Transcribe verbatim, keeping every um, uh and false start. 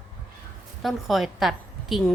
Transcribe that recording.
ต้นข่อยตัดกิ่ง